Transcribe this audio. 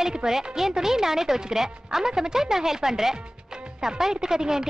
வேலைக்கு போறேன், என் துணியை நானே துவைச்சுக்கிறேன். அம்மா சமைச்சா நான் ஹெல்ப் பண்றேன். தப்பா எடுத்துக்காதீங்க ஆண்டி.